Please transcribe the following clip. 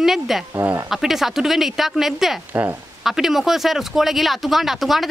නැද්ද? අපිට සතුටු වෙන්න ඉතක් නැද්ද? අපිට මොකෝ සර් ඉස්කෝලේ ගිහලා අතු ගන්න අතු ගන්න.